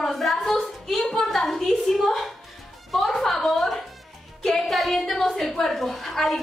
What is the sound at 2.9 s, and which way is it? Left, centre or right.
Music, centre.